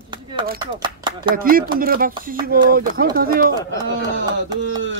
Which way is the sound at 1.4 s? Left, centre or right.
Right.